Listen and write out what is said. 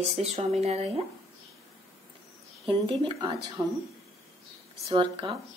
श्री स्वामीनारायण। हिंदी में आज हम स्वर का।